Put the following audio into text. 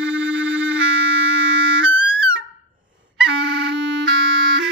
(no speech)